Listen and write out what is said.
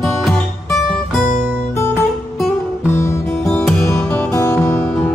(no speech)